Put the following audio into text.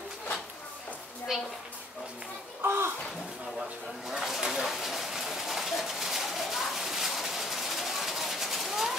Thank you. Oh. You wanna watch one more?